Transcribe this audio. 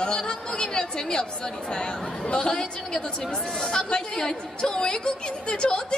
한국인이랑 재미없어, 리사야. 너가 해주는 게 더 재밌을 것 같아. 아, 근데 저 외국인들 저한테.